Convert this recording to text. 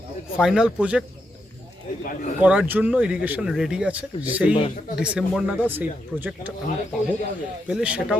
Final project করার জন্য irrigation ready আছে, সেই ডিসেম্বর নাগাদ সেই প্রজেক্ট আমি পাবো, পেলে সেটাও।